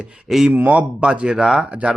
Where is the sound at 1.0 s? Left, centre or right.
Right.